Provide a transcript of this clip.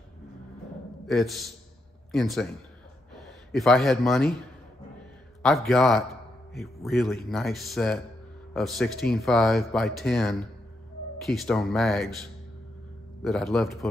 It's insane. If I had money, I've got a really nice set of 16.5 by 10 Keystone mags that I'd love to put.